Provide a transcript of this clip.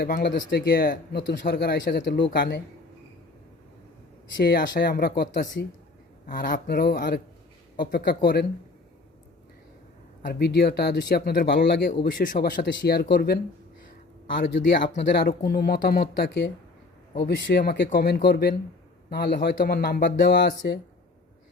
বাংলাদেশ থেকে নতুন সরকার আইসা যাতে লোক আনে, সেই আশায় আমরা করতাছি। আর আপনারাও আর অপেক্ষা করেন। আর ভিডিওটা যদি আপনাদের ভালো লাগে অবশ্যই সবার সাথে শেয়ার করবেন। আর যদি আপনাদের আরও কোনো মতামত থাকে অবশ্যই আমাকে কমেন্ট করবেন, নাহলে হয়তো আমার নাম্বার দেওয়া আছে।